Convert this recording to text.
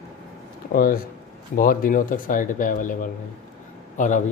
और बहुत दिनों तक साइट पे अवेलेबल रही। और अभी।